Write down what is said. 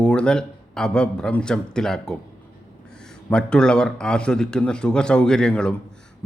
കൂടുതൽ അപഭ്രംശത്തിലാക്കും. മറ്റുള്ളവർ ആസ്വദിക്കുന്ന സുഖസൗകര്യങ്ങളും.